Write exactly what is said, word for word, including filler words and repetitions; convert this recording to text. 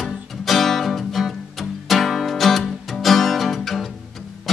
(no speech)